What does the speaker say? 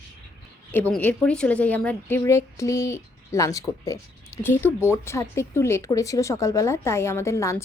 এবং এরপরই চলে যাই আমরা ডিরেক্টলি লাঞ্চ করতে। যেহেতু বোট ছাড়তে একটু লেট করেছিল সকালবেলা, তাই আমাদের লাঞ্চ।